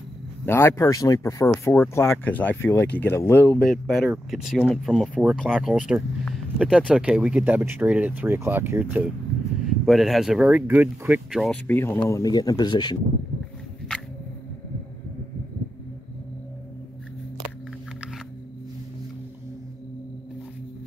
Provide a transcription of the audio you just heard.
Now, I personally prefer 4 o'clock because I feel like you get a little bit better concealment from a 4 o'clock holster, but that's okay. We could demonstrate it at 3 o'clock here too. But it has a very good quick draw speed. Hold on, let me get in a position.